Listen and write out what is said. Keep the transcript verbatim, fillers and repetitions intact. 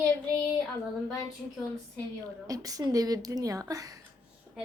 Gevreği alalım. Ben çünkü onu seviyorum. Hepsini devirdin ya.